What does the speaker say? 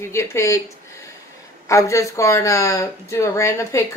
You get picked. I'm just going to do a random pick.